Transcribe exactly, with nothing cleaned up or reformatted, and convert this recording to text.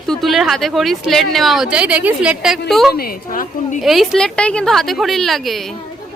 তুতুলের হাতে খড়ি স্লেট নেওয়া হচ্ছে। এই দেখি স্লেটটা একটু। এই স্লেটটাই কিন্তু হাতে খড়ির লাগে।